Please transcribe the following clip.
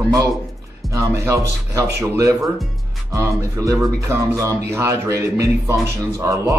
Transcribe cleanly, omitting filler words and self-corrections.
Promote, it helps your liver. If your liver becomes dehydrated, many functions are lost.